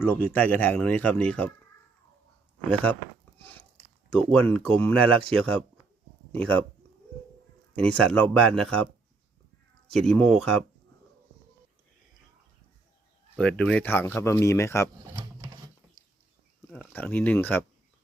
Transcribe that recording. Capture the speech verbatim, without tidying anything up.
หลบอยู่ใต้กระถางตรงนี้ครับนี่ครับ เห็นไหมครับ ตัวอ้วนกลมน่ารักเชียวครับ นี่ครับ อันนี้สัตว์รอบบ้านนะครับ เขียดอีโม่ครับ เปิดดูในถังครับว่ามีไหมครับ ถังที่หนึ่งครับ